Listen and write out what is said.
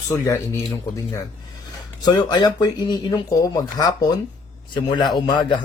Yan, iniinom ko din yan. So, ayan po yung iniinom ko maghapon, simula umaga.